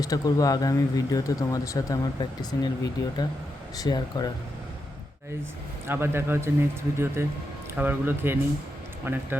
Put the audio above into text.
চেষ্টা করবো আগামী ভিডিওতে তোমাদের সাথে আমার প্র্যাকটিসিংয়ের ভিডিওটা শেয়ার করার। গাইজ, আবার দেখা হচ্ছে নেক্সট ভিডিওতে। খাবারগুলো খেয়ে নিই অনেকটা।